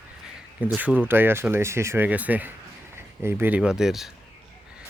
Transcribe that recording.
কিন্তু শুরুটাই আসলে শেষ হয়ে গেছে এই বেড়িবাঁধের।